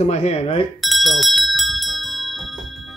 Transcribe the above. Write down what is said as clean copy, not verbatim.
In my hand, right? So.